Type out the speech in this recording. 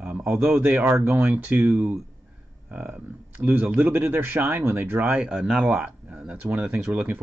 Although they are going to lose a little bit of their shine when they dry, not a lot. That's one of the things we're looking for.